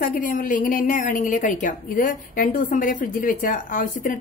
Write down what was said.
ആക്കി നമ്മൾ ഇങ്ങനെ തന്നെ വേണമെങ്കിൽ കഴിക്കാം. ഇത് 2 ദിവസം വരെ ഫ്രിഡ്ജിൽ വെച്ച ആവശ്യത്തിന്.